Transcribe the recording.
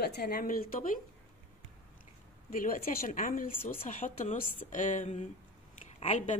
دلوقتي هنعمل ال topping. دلوقتي عشان اعمل الصوص هحط نص علبة.